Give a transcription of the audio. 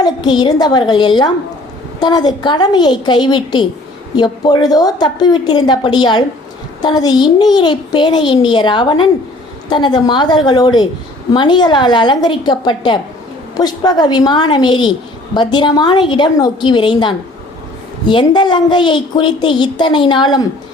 இருந்தவர்கள் எல்லாம் தனது கடமையை கைவிட்டு எப்பொழுதோ தப்பிவிட்டிருந்தபடியால் தனது இன்னுயிரை பேண எண்ணிய ராவணன் தனது மாதர்களோடு மணிகளால் அலங்கரிக்கப்பட்ட புஷ்பக விமானமேறி பத்திரமான இடம் நோக்கி விரைந்தான். எந்த லங்கையை குறித்து இத்தனை நாளும்